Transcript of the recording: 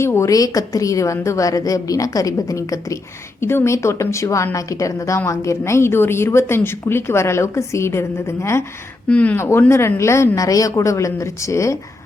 ஒரே கத்திரி வந்து வருது அப்படின்னா கரிபதனி கத்திரி. இதுவுமே தோட்டம் சிவா அண்ணா கிட்ட இருந்து தான் வாங்கியிருந்தேன். இது ஒரு 25 குழிக்கு வர அளவுக்கு சீடு இருந்ததுங்க. 1-2 நிறையா கூட விழுந்துருச்சு.